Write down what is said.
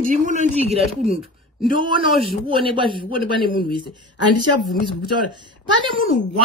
Ndimunondiigira tunhutu, ndoonawo zviri kuonekwa nemunhu wese. Handichabvumidzwi kutaura. Pane munhu.